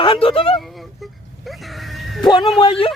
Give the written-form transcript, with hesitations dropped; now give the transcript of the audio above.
વાહન ધોતો તો ફોનમાં મોઈ ગયો.